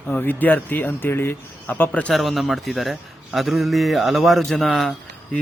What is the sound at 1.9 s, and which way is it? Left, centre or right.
Speech, centre.